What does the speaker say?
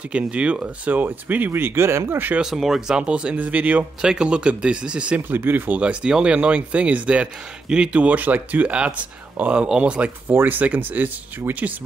You can do. So it's really, really good, and I'm gonna share some more examples in this video. Take a look at this. This is simply beautiful, guys. The only annoying thing is that you need to watch like two ads, almost like 40 seconds each, which is